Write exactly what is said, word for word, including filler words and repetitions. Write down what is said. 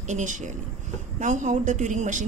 initially. Now how the Turing machine.